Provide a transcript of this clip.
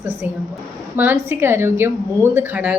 Discuss ചെയ്യാൻ പോകുന്നത്. മാനസികാരോഗ്യം മൂന്ന് ഘടകങ്ങൾ.